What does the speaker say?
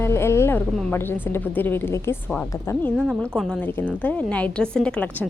എല്ലാവർക്കും മമ്പാട് ട്രെൻഡ്സിന്റെ പുതിയൊരു വീഡിയോയിലേക്ക് സ്വാഗതം. ഇന്ന് നമ്മൾ കൊണ്ടുവന്നിരിക്കുന്നത് നൈറ്റ് ഡ്രസ്സിന്റെ കളക്ഷൻസ്.